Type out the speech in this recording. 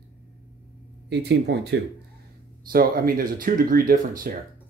18.2. So, I mean, there's a 2 degree difference here.